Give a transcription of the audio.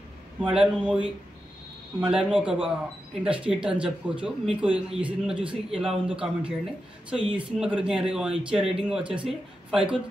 Malayalam movie, మలయాళంలో ఒక industry hit అని చెప్పుకోవచ్చు. మీకు ఈ సినిమా చూసి ఎలా ఉందో కామెంట్ చేయండి. సో ఈ సినిమా గురించి నేను ఇచ్చే రేటింగ్ వచ్చేసి 5కు.